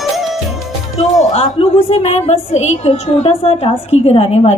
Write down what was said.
तो आप लोगों से मैं बस एक छोटा सा टास्क ही कराने वाली।